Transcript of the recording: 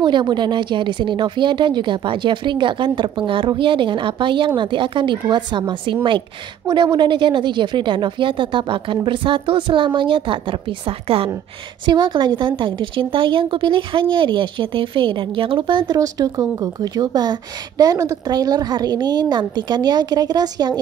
Mudah-mudahan aja di sini Novia dan juga Pak Jeffrey nggak akan terpengaruh ya dengan apa yang nanti akan dibuat sama si Mike. Mudah-mudahan aja nanti Jeffrey dan Novia tetap akan bersatu selamanya tak terpisahkan. Simak kelanjutan Takdir Cinta yang Kupilih hanya di SCTV dan jangan lupa terus dukung Gugu Juba. Dan untuk trailer hari ini nantikan ya kira-kira siang.